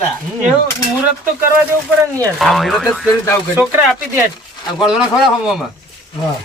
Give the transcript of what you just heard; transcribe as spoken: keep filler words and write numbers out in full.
એવું મુહૂર્ત તો કરવા દેવું પડે ને યાર. આ મુહૂર્ત જ કરી દાવ કરી. છોકરા આપી દે. આ ગોળોના ખવડાવો આમાં. હા.